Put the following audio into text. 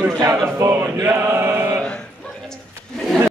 California. Okay, that's it.